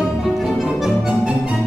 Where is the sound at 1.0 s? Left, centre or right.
Centre.